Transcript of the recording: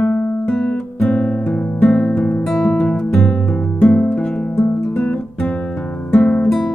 (no speech)